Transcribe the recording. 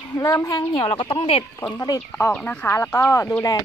เริ่มแห้งเหี่ยวเราก็ต้องเด็ดผลผลิตออกนะคะ แล้วก็ดูแล